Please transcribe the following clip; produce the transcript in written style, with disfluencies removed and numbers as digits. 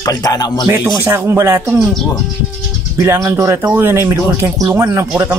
Palda na ku man. Metung sakung balatung. Wa. Bilangan do reta, o, yan ay milual keng kulungan, nang pura tang